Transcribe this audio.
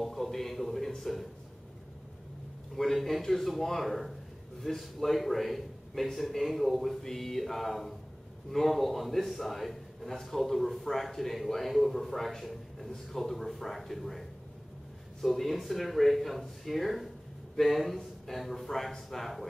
Called the angle of incidence. When it enters the water, this light ray makes an angle with the normal on this side, and that's called the refracted angle, angle of refraction, and this is called the refracted ray. So the incident ray comes here, bends, and refracts that way.